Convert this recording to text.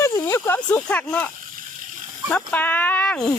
สิมีความสุขคักเนาะ มะปราง